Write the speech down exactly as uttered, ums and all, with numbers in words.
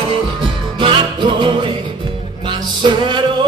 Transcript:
My pony, my saddle.